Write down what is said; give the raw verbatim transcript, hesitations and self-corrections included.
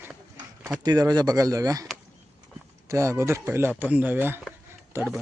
हत्ती दरवाजा बघायला जाऊया. त्या अगोदर पहिलं आपण जाऊया तटबंदी.